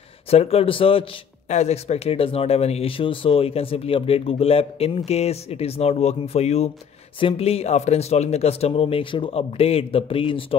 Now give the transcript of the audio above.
Circle to search, as expected, does not have any issues, so you can simply update Google app in case it is not working for you. Simply after installing the custom ROM, make sure to update the pre-installed.